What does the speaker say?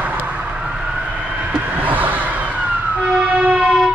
(no speech)